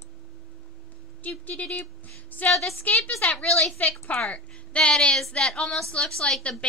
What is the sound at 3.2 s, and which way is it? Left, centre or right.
Speech, left.